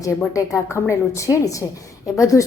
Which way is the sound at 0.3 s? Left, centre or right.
Left.